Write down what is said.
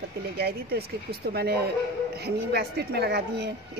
पत्ते लेके आई थी, तो इसके कुछ तो मैंने हैंगिंग बास्केट में लगा दिए हैं।